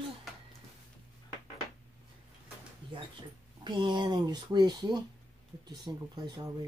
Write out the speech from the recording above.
You got your pen and your squishy. Put your single place already.